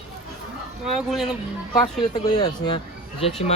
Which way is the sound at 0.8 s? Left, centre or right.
Centre.